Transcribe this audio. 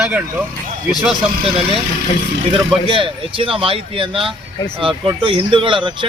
ಮನಗಂಡು ವಿಶ್ವಸಂಸ್ಥೆಯಲ್ಲಿ ಇದರ ಬಗ್ಗೆ ಹೆಚ್ಚಿನ ಮಾಹಿತಿಯನ್ನ ಕೊಟ್ಟು ಹಿಂದೂಗಳ ರಕ್ಷಣೆ.